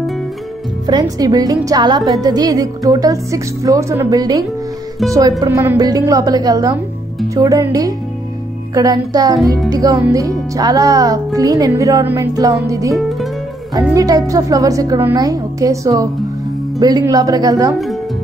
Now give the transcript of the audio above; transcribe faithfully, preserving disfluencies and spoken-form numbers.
Friends, ఈ building చాలా పెద్దది. ఇది total six floors ఉన్న బిల్డింగ్. సో ఇప్పుడు మనం బిల్డింగ్ లోపలికి వెళ్దాం. చూడండి, ఇక్కడ అంతా నీట్గా ఉంది, చాలా క్లీన్ ఎన్విరాన్మెంట్ లా ఉంది ఇది. అన్ని types of flowers ఇక్కడ ఉన్నాయి. Okay, so building లోపలికి వెళ్దాం.